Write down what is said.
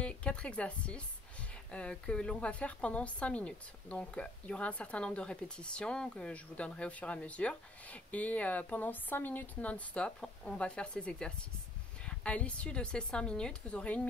Quatre exercices que l'on va faire pendant 5 minutes. Donc il y aura un certain nombre de répétitions que je vous donnerai au fur et à mesure. Et pendant 5 minutes non-stop, on va faire ces exercices. À l'issue de ces 5 minutes, vous aurez une